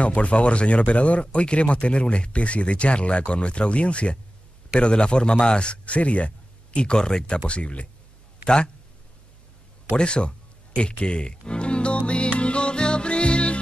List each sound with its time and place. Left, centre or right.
0.0 s a man's voice: left
9.9 s a man's voice: left
10.8 s music: left